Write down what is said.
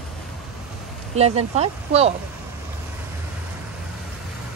Less than 5? Well.